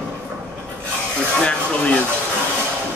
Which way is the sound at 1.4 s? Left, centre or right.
Left.